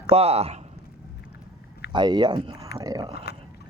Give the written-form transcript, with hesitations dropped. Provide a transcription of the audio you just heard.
Pa. Ayan. Ayan.